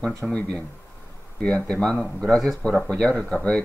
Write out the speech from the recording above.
Encuentren muy bien. Y de antemano, gracias por apoyar el Café de